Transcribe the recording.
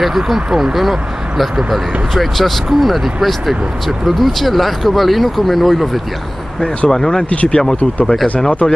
Che compongono l'arcobaleno, cioè ciascuna di queste gocce produce l'arcobaleno come noi lo vediamo. Beh, insomma, non anticipiamo tutto perché sennò.